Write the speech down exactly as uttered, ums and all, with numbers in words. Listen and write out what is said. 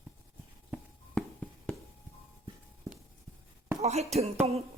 เอาให้ถึงตรง